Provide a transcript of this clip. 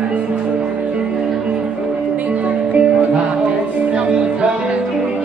(no speech)